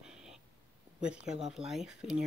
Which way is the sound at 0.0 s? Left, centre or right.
Centre.